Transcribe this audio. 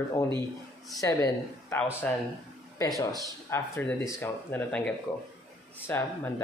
Only 7,000 pesos after the discount na natanggap ko sa Mandaue.